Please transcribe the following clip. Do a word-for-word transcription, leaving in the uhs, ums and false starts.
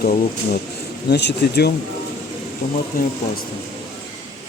Лук, мед. Значит, идем томатная паста.